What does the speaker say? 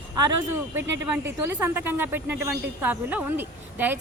ఆ రోజు పెట్టినటువంటి తొలి సంతకంగా పెట్టినటువంటి కాపీలో ఉంది.